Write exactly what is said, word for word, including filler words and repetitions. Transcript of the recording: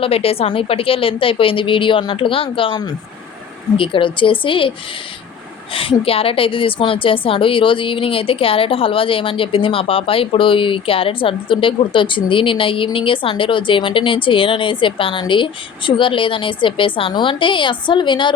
పెట్టేశాను. ఇప్పటికే లెంత్ అయిపోయింది వీడియో అన్నట్లుగా. ఇంకా ఇక్కడ వచ్చేసి క్యారెట్ అయితే తీసుకొని వచ్చేసాడు. ఈరోజు ఈవినింగ్ అయితే క్యారెట్ హల్వా చేయమని చెప్పింది మా పాప. ఇప్పుడు ఈ క్యారెట్ సర్దుతుంటే గుర్తొచ్చింది, నిన్న ఈవినింగే సండే రోజు చేయమంటే నేను చేయను అనేసి చెప్పానండి, షుగర్ లేదనేసి చెప్పేశాను. అంటే అస్సలు వినరు.